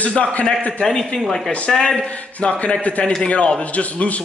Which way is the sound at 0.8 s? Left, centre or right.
Centre.